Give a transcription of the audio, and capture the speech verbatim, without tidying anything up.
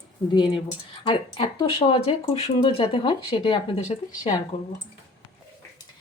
ধুয়ে নেব। আর এত সহজে খুব সুন্দর যাতে হয় সেটাই আপনাদের সাথে শেয়ার করব।